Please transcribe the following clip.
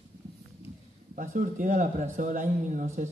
Va sortir de la presó l'any.